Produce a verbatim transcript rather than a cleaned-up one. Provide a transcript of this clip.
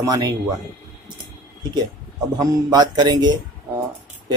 जमा नहीं हुआ है। ठीक है, अब हम बात करेंगे।